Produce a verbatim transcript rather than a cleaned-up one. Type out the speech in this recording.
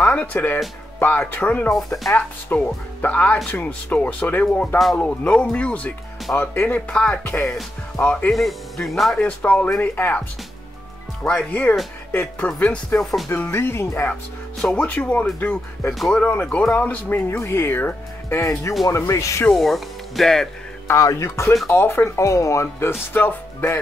Monitor that by turning off the App Store, the iTunes Store, so they won't download no music, uh, any podcast, uh, any, do not install any apps. Right here, it prevents them from deleting apps. So what you want to do is go down and go down this menu here, and you want to make sure that uh, you click off and on the stuff that